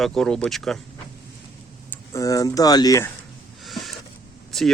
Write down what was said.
Коробочка. Далі ці.